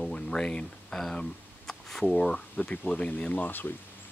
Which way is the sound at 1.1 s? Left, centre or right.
Centre.